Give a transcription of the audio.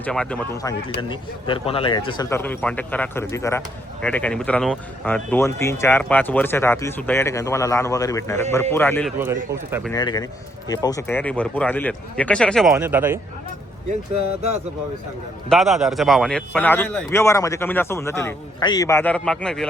च्या माध्यमातून सांगितली त्यांनी. जर कोणाला यायचं असेल तर तुम्ही कॉन्टॅक्ट करा, खरेदी करा. या ठिकाणी मित्रांनो, 2, 3, 4, 5 वर्षात आतली सुद्धा या ठिकाणी तुम्हाला लहान वगैरे भेटणार आहेत. भरपूर आलेले आहेत वगैरे, पाहू शकता आपण या ठिकाणी. हे पाहू शकता, या ठिकाणी भरपूर आलेले आहेत. हे कशा कशा भावाने आहेत दादा हे? यांचा 10चा भाव आहे सांगायला. 10-10 हजारच्या भावाने आहेत, पण अजून सांगायला आहे. व्यवहारामध्ये कमी जास्त होऊन जातील. काही बाजारात मागणार.